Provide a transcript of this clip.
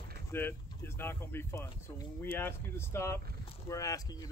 that is not going to be fun. So when we ask you to stop, we're asking you to